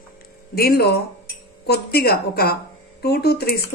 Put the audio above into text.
దీనిలో కొద్దిగా ఒక 2 to 3